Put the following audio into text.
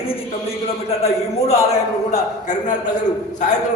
8-9 కిలోమీటర్ల ఈ మూడు ఆలయంలో కూడా కరీంనగర్ ప్రజలు సాయంత్రం.